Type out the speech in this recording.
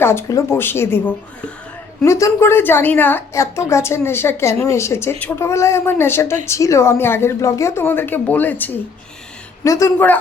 গাছগুলো বসিয়ে দিব। নতুন করে জানি না এত গাছের নেশা কেন এসেছে। ছোটোবেলায় আমার নেশাটা ছিল, আমি আগের ব্লগেও তোমাদেরকে বলেছি। নতুন করে।